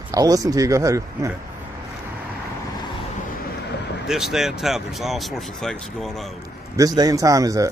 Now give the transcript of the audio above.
I'll listen to you. Go ahead. Yeah. Okay. This day and time, there's all sorts of things going on. This day and time is a